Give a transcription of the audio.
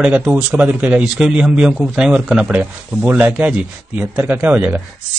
पड़ेगा तो उसके बाद रुकेगा, इसके लिए हम भी हमको उतना ही वर्क करना पड़ेगा। तो बोल रहा है क्या जी, 73 का क्या हो जाएगा?